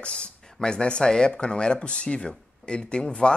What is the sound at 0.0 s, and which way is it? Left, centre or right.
Speech, left.